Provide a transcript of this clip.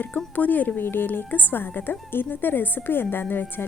എല്ലാവർക്കും പുതിയൊരു വീഡിയോയിലേക്ക് സ്വാഗതം. ഇന്നത്തെ റെസിപ്പി എന്താണെന്ന് വെച്ചാൽ